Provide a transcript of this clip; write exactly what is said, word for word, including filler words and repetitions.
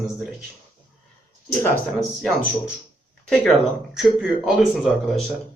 Direkt. Yıkarsanız yanlış olur. Tekrardan köpüğü alıyorsunuz arkadaşlar.